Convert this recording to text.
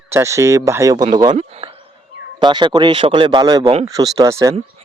চাষি ভাই ও বন্ধুগণ। তো আশা করি সকলে ভালো এবং সুস্থ আছেন।